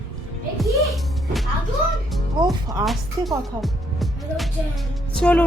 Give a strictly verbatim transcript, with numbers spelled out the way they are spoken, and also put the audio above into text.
ওফ, আস্তে কথা। চলুন।